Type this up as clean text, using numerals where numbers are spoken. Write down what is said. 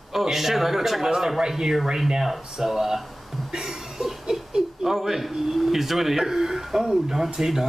Oh shit, I gotta check that out. Right here, right now. So, Oh wait, he's doing it here. Oh, Dante.